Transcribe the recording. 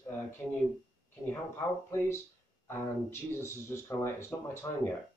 Can you help out, please? And Jesus is just kind of like, it's not my time yet.